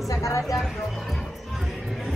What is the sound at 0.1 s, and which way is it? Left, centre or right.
Speech, left.